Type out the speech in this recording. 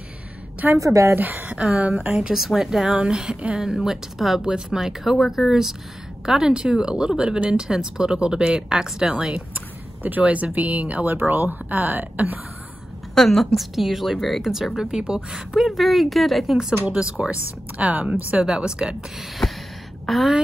Time for bed. I just went down and went to the pub with my coworkers, got into a little bit of an intense political debate accidentally. The joys of being a liberal amongst usually very conservative people. We had very good, I think, civil discourse. So that was good. I